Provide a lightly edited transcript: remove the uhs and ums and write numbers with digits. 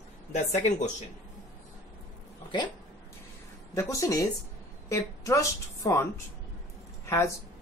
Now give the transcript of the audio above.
The second question. Okay. The question is, a trust fund has